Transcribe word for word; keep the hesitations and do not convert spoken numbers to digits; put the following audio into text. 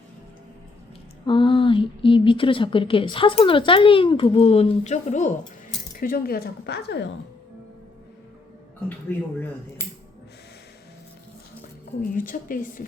아, 이- 이 밑으로 자꾸 이렇게 사선으로 잘린 부분 쪽으로 교정기가 자꾸 빠져요. 그럼 더 위로 올려야 돼요. 거기 유착돼 있을.